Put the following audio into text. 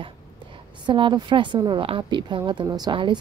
Selalu fresh ngono lho, apik banget ngono. Soalnya.